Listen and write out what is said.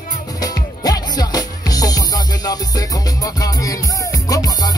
Watch out. Come back again, I say come back again. Come back again.